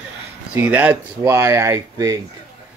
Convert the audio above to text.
See, that's why I think.